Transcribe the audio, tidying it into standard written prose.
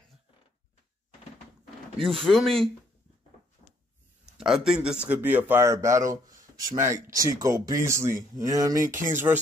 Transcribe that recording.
You feel me? I think this could be a fire battle. Schmack, Chico Beasley. You know what I mean? Kings vs.